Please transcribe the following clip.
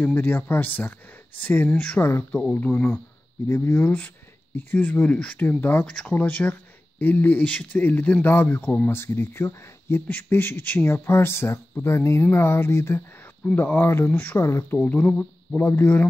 İşlemleri yaparsak S'nin şu aralıkta olduğunu bilebiliyoruz. 200 bölü 3'ten daha küçük olacak. 50 eşit ve 50'den daha büyük olması gerekiyor. 75 için yaparsak bu da neyinin ağırlığıydı? Bunun da ağırlığının şu aralıkta olduğunu bulabiliyorum.